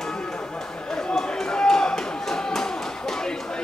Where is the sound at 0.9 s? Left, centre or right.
Centre.